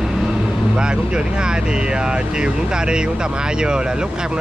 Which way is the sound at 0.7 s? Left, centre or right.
Centre.